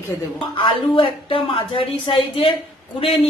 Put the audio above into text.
রেখে দেবো। আলু একটা মাঝারি সাইজের কুড়ে নিয়ে।